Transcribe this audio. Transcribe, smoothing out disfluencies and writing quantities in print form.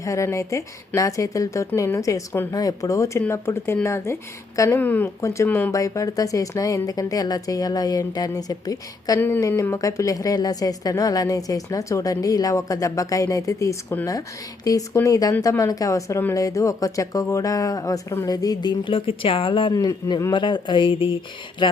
పులిహోరనైతే నా చేతులతో నేను చేసుకుంటున్నాను. ఎప్పుడో చిన్నప్పుడు తిన్నది, కానీ కొంచెం భయపడతా చేసిన, ఎందుకంటే ఎలా చేయాలా ఏంటి అని చెప్పి. కానీ నేను నిమ్మకాయ పులిహోర ఎలా చేస్తానో అలానే చేసిన. చూడండి, ఇలా ఒక దబ్బకాయనైతే తీసుకుని ఇదంతా మనకి అవసరం లేదు, ఒక చెక్క కూడా అవసరం లేదు. దీంట్లోకి చాలా ఇది.